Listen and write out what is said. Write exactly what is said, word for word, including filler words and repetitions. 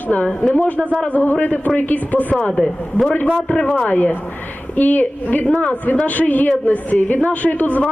Не можна зараз говорити про якісь посади. Боротьба триває. І від нас, від нашої єдності, від нашої тут з вами.